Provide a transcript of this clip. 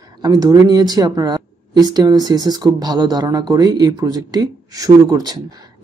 আমি ধরে নিয়েছি আপনারা HTML CSS খুব ভালো ধারণা করেই এই প্রজেক্টটি শুরু করছেন।